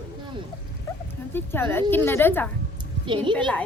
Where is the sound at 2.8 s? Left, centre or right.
Centre.